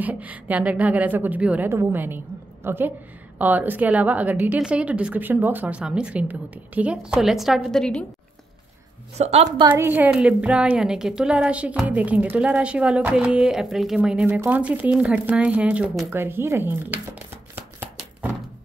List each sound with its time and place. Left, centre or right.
0.0 s a woman's voice: right
1.7 s a woman's voice: right
5.8 s a woman's voice: centre
6.2 s a woman's voice: right; by 7.8 s centre
9.8 s a woman's voice: right
10.1 s a woman's voice: centre
16.1 s speech: right